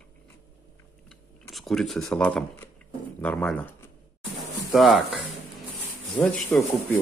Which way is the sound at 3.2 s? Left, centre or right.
Centre.